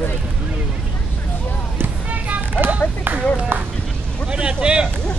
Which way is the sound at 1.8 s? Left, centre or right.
Right.